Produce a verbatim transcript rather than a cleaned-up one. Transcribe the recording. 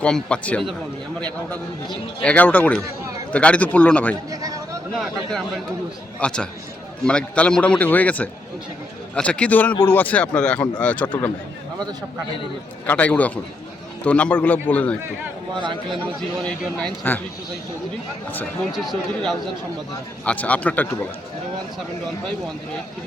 কম পাচ্ছি আমরা। চলে যাবো আমি, আমার এগারোটা গরু হয়েছে। এগারোটা করে তো গাড়ি তো পড়লো না ভাই? না, কালকে আমরা গরু আছে। আচ্ছা, মানে তাহলে মোটামুটি হয়ে গেছে। আচ্ছা, কি ধরনের গরু আছে আপনার এখন আহ, চট্টগ্রামে? আমাদের সব কাটাই গরু। কাটাই গরু এখন। তো নাম্বারগুলো বলে দেন একটু। আমার আঙ্কেলের number zero one eight one nine হ্যাঁ। Chowdhury two Chowdhury. আচ্ছা। মনসুর চৌধুরী, রাউজান সংবাদদাতা। আচ্ছা, আপনারটা একটু বলেন। Zero one seven one five one zero eight three.